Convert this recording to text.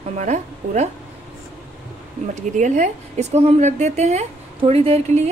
हमारा पूरा मटेरियल है। इसको हम रख देते हैं थोड़ी देर के लिए।